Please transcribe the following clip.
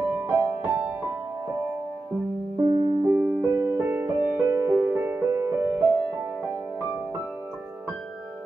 (no speech)